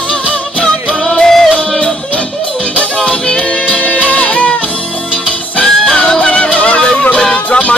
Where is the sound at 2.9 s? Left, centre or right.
Left.